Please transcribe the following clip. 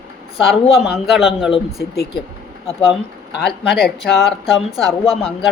സർവമംഗളങ്ങളും സിദ്ധിക്കും. അപ്പം ആത്മരക്ഷാർത്ഥം സർവമംഗള.